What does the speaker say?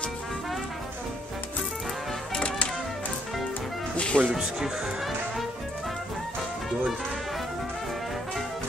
Купа людських доль.